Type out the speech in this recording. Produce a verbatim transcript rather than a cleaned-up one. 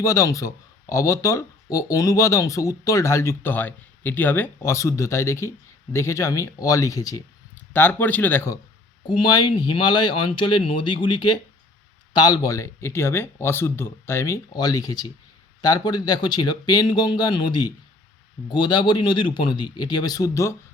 অংশ অবতল ও অনুবাদ অংশ উত্তল ঢালযুক্ত হয়, এটি হবে অশুদ্ধ, তাই দেখি দেখেছো আমি অ লিখেছি। তারপর ছিল দেখো কুমায়ুন হিমালয় অঞ্চলের নদীগুলিকে তাল বলে, এটি হবে অশুদ্ধ, তাই আমি অ লিখেছি। তারপরে দেখো ছিল পেনগঙ্গা নদী গোদাবরী নদীর উপনদী, এটি হবে শুদ্ধ।